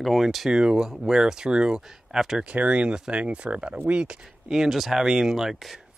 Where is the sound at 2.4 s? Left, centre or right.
Right.